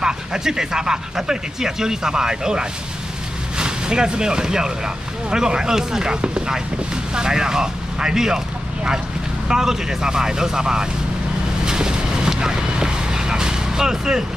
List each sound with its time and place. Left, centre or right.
0.0 s speech: centre
7.2 s speech: centre
9.5 s speech: centre
11.6 s boat: centre